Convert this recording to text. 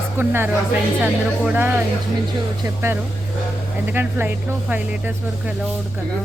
తీసుకున్నారు ఫ్రెండ్స్ అందరూ కూడా ఇంచుమించు చెప్పారు. ఎందుకంటే ఫ్లైట్లో 5 లీటర్స్ వరకు అలౌడ్ కదా.